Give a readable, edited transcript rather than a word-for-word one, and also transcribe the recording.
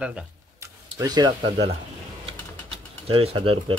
का पैसे लागतात त्याला 40,000 रुपये.